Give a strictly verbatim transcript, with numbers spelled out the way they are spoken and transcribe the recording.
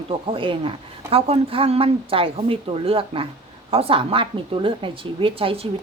ตัวเขาเองอะ่ะเขาค่อนข้างมั่นใจเขามีตัวเลือกนะเขาสามารถมีตัวเลือกในชีวิตใช้ชีวิต